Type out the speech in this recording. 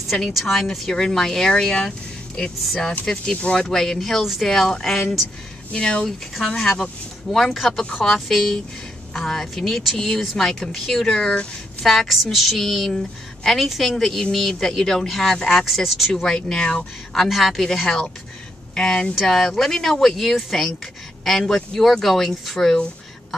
Anytime if you're in my area. It's 50 Broadway in Hillsdale, and you know, you can come have a warm cup of coffee. If you need to use my computer, fax machine, anything that you need that you don't have access to right now, I'm happy to help. And let me know what you think and what you're going through.